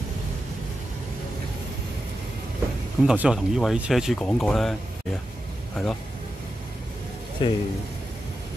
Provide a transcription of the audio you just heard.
咁頭先我同呢位車主講過咧，係咯，即係。